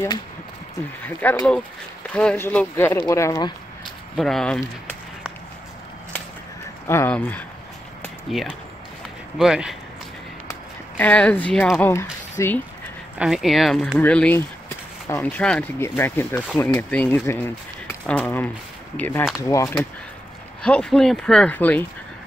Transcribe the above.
Yeah, I got a little pudge, a little gut or whatever. But yeah. But as y'all see, I am really trying to get back into the swing of things and get back to walking. Hopefully and prayerfully,